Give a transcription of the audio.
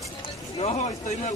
No, estoy.